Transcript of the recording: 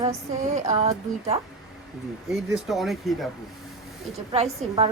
আছে দুইটা। জি, এই ড্রেসটা অনেক হিট আপু। এই যে প্রাইস সেম।